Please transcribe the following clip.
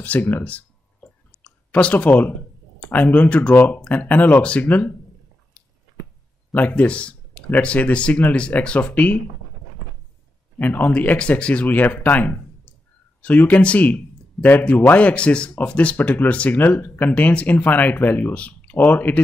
Signals. First of all, I am going to draw an analog signal like this. Let's say the signal is x of t, and on the x-axis we have time. So you can see that the y-axis of this particular signal contains infinite values, or it